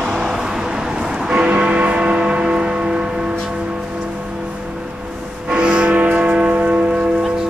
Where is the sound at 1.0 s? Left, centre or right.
Centre.